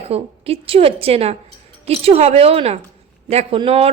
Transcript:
দেখো কিচ্ছু হচ্ছে না, কিচ্ছু হবেও না। দেখো।